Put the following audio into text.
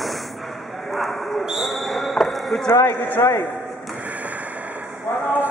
Good try, good try.